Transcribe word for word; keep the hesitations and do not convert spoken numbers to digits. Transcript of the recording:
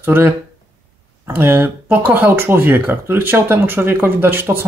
który pokochał człowieka, który chciał temu człowiekowi dać to, co